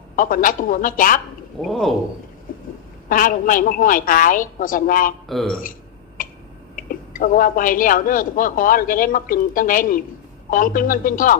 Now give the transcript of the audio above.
เขาก็นัดตำรวจมาจับ โอ้ หาดอกไม้มาห้อยขายว่าซั่นว่า เออ เขาก็ว่าบ่ให้แล้วเด้อแต่พอขอเราจะได้มาขึ้นจังไดนี่ ของเป็นเงินเป็นทอง